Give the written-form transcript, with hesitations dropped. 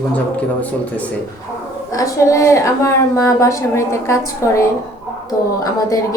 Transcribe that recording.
জীবনযাপন কিভাবে চলতেছে? আসলে আমার মা বাসা বাড়িতে কাজ করে, তো আমাদের।